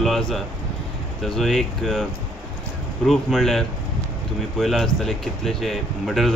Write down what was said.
आसा. ताजो एक प्रूफ म्हणल्यार तुमी पळयला आसतले कितलेशे मर्डर.